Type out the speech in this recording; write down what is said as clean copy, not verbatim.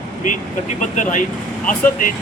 मी कटिबद्ध राहील, असं ते.